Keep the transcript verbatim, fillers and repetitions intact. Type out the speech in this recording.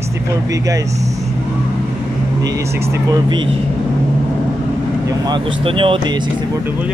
sixty-four B guys. D E sixty-four B. Yung mga gusto nyo, D E sixty-four W.